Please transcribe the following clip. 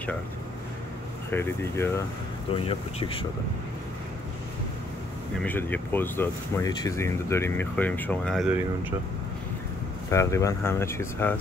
کرد. خیلی دیگه دنیا کوچیک شده، نمی‌شه دیگه پز داد ما یه چیزی اینجا داریم می‌خوریم، شما ندارین اونجا. تقریبا همه چیز هست.